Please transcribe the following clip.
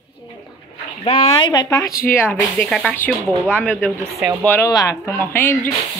Vai partir. Ah, vai dizer que vai partir o bolo. Ah, meu Deus do céu. Bora lá. Tô morrendo de